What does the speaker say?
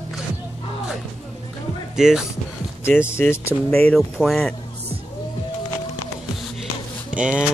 This is tomato plants. And